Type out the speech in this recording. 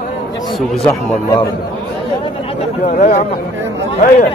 السوق زحمة النهارده. لا يا عم. هيا.